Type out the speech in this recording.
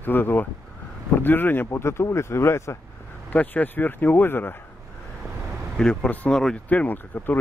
Вот этого продвижения по вот этой улице является та часть Верхнего озера, или в простонародье Тельманка, которая